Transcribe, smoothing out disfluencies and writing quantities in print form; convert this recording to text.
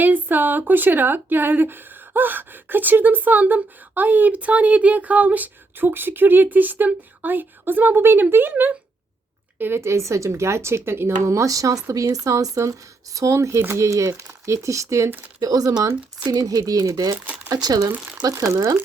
Elsa koşarak geldi. Ah, kaçırdım sandım. Ay, bir tane hediye kalmış. Çok şükür yetiştim. Ay, o zaman bu benim değil mi? Evet Elsa'cığım, gerçekten inanılmaz şanslı bir insansın. Son hediyeye yetiştin ve o zaman senin hediyeni de açalım. Bakalım.